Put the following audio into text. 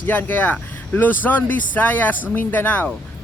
Dyan. Kaya Luzon, Visayas, Mindanao.